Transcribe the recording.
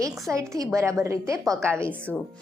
એક સાઈડથી બરાબર રીતે પકાવીશું.